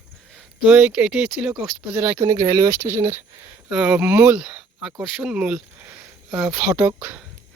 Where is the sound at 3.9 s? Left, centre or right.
Right.